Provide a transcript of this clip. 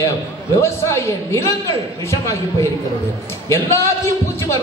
விவசாய நிலங்கள் விஷமாகி போயிருக்கிறது. எல்லாத்தையும் பூச்சி மருந்து.